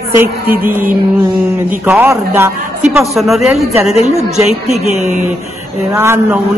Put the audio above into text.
Pezzetti di corda, si possono realizzare degli oggetti che hanno